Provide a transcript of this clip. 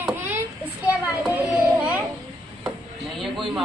इसके मायने ये है। नहीं है कोई।